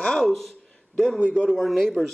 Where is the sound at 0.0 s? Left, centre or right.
Centre.